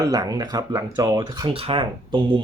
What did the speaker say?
หลังนะครับ หลังจอข้างๆ ตรงมุม